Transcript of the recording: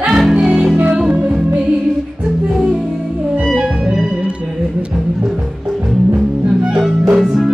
I need you with me to be.